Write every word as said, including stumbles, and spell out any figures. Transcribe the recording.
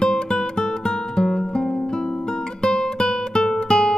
(no speech)